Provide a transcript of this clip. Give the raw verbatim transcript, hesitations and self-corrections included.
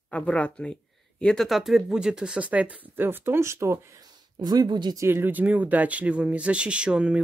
обратный. И этот ответ будет состоять в том, что вы будете людьми удачливыми, защищенными.